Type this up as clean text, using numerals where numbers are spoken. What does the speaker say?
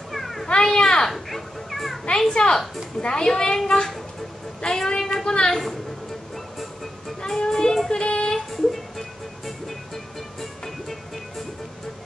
ファイヤー、大賞、大応援が来ない。大応援くれ。